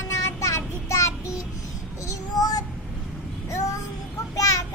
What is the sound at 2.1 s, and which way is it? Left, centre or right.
Child singing, left.